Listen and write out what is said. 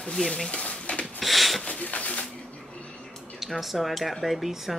Forgive me. Also, I got baby some.